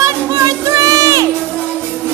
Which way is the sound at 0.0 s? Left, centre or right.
Right.